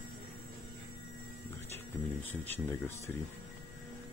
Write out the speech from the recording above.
Bunları çektim, minibüsün içinde göstereyim.